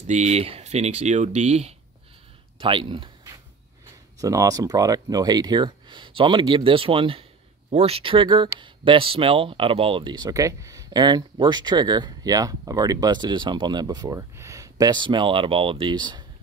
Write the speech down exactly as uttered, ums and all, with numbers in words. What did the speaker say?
The Phoenix E O D Titan. It's an awesome product. No hate here. So I'm gonna give this one worst trigger, best smell out of all of these, okay? Aaron, worst trigger. Yeah, I've already busted his hump on that before. Best smell out of all of these.